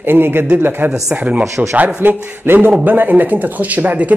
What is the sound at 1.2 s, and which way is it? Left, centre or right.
A woman's voice, right.